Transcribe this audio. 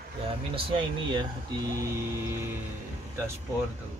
Ya, minusnya ini ya di dashboard tuh.